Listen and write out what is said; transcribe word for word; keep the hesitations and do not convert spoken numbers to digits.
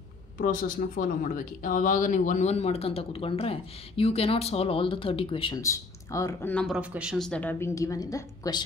ಪ್ರೋಸೆಸ್ನ follow ಮಾಡಬೇಕು. ಆವಾಗ ನೀವು ಒನ್ ಒನ್ ಮಾಡ್ಕೊಂತ ಕೂತ್ಕೊಂಡ್ರೆ you cannot solve all the thirty questions or number of questions that are being given in the question.